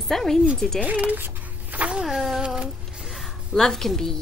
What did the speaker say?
It's not raining today. Oh. Love can be